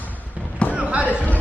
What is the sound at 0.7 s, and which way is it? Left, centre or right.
Basketball bounce, right.